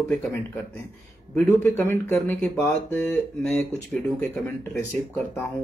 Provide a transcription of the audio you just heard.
पे कमेंट करते हैं। वीडियो पे कमेंट करने के बाद मैं कुछ वीडियो के कमेंट रिसीव करता हूं।